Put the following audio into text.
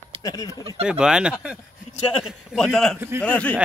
फेरि भएन।